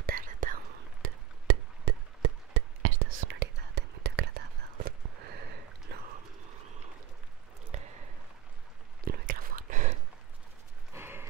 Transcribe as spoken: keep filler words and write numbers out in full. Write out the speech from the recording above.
Esta sonoridade é muito agradável no, no microfone.